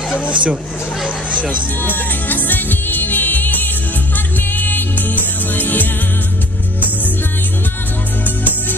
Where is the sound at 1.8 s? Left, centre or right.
Left.